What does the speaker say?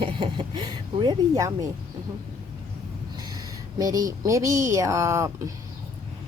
Really yummy. Maybe.